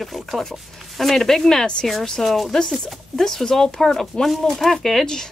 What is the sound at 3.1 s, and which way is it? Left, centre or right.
Speech, centre.